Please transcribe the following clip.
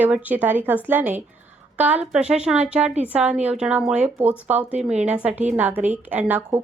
शेवटची तारीख असल्याने काल प्रशासनाच्या ढिसाळ नियोजनामुळे पोचपावती मिळण्यासाठी नागरिक यांना खूप.